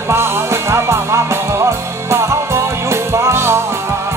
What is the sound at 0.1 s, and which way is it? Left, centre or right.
Music, right.